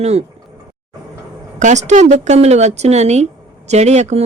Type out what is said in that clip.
కష్ట దుఃఖములు వచ్చునని జడియకుము.